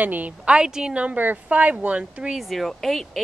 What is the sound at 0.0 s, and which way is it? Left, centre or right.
Speech, right.